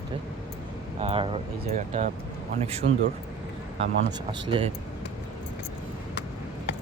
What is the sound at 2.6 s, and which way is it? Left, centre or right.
Speech, right.